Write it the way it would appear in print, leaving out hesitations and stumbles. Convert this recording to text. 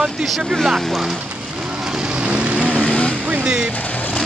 Smaltisce più l'acqua. Quindi.